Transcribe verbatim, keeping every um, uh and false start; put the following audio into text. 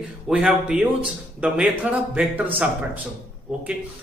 We have to use the method of vector subtraction. Okay.